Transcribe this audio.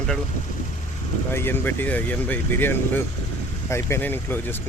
అంటాడు. 80 బిర్యానీలు అయిపోయినాయి, నేను క్లోజ్ చేసుకున్నాను.